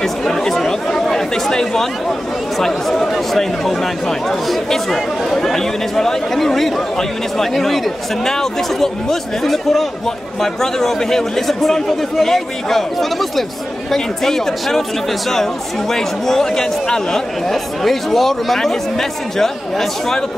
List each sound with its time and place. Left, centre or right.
0.0 s speech: centre